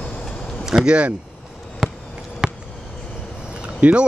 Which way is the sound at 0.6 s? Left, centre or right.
Centre.